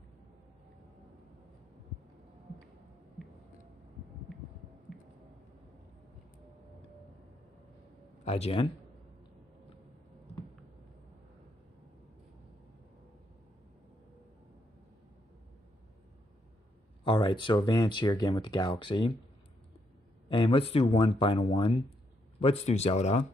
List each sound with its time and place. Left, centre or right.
4.3 s a sound: centre
8.2 s a man's voice: left
17.0 s speech: centre
20.2 s speech: left